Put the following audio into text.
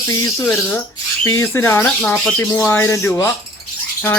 Piece വരുന്നത്. പീസിനാണ് 43,000 രൂപ.